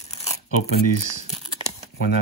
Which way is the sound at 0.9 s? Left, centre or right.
Right.